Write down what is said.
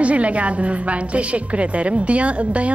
Enerjiyle geldiniz bence. Teşekkür ederim.